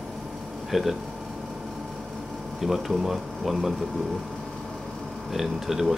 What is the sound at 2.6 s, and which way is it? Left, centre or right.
Speech, centre.